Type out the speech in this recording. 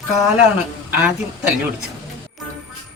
കാലാണ് ആദ്യം തല്ലി ഓടിച്ചത്.